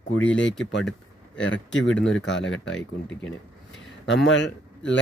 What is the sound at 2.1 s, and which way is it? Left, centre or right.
Speech, left.